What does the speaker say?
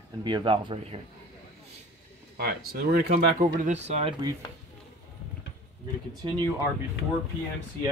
and be a valve right here. All right, so then we're gonna come back over to this side. We're gonna continue our before PMCF.